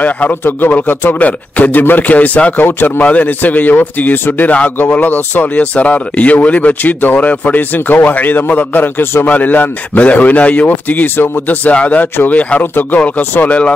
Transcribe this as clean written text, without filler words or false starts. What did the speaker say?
Ee xarunta gobolka Togdheer, kadib markii ay saaka u jarmaadeen isaga iyo wafdigiisu dhinaca gobolada Sool iyo Saraar iyo weliba jiidda hore ee fadhiisinka u ah ciidamada qaranka Somaliland. Madaxweynaha iyo wafdigiisa oo muddo saacadaa joogay xarunta gobolka Sool ee.